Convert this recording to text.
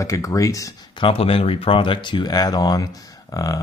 Like a great complementary product to add on.